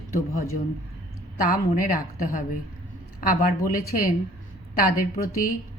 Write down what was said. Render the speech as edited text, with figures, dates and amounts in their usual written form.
ভজন, তা মনে রাখতে হবে। আবার বলেছেন, তাদের প্রতি